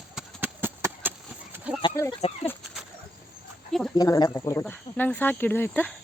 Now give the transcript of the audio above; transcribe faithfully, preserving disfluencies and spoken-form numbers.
ನಂಗೆ ಸಾಕಿಡ್ದು ಆಯ್ತಾ.